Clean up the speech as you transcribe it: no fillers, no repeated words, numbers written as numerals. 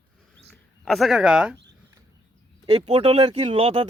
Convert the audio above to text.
আচ্ছা কাকা, এই পটলের কি লতা?